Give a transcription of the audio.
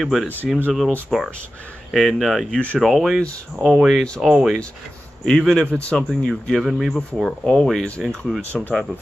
But it seems a little sparse. And you should always, always, always, even if it's something you've given me before, always include some type of